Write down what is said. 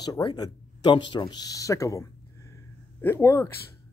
It right in a dumpster. I'm sick of them. It works.